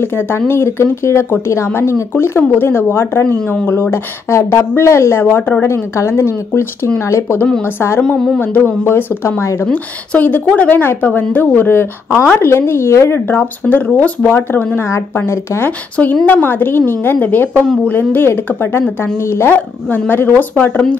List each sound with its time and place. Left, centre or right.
0.0 s speech: left
5.2 s a woman's voice: left
8.4 s a woman's voice: left
9.4 s speech: left
9.7 s a woman's voice: left
14.8 s speech: left
16.3 s a woman's voice: left
20.1 s a woman's voice: left